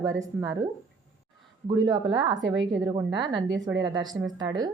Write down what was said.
భరిస్తున్నారు. గుడి లోపల ఆ శివయ్యకి ఎదురుకుండా నందీశ్వరుడు ఇలా దర్శనమిస్తాడు.